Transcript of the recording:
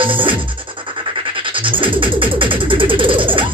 (no speech)